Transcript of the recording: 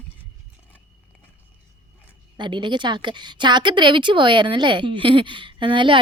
അടിയിലേക്ക് ചാക്ക് ദ്രവിച്ചു പോയായിരുന്നല്ലേ? എന്നാലും.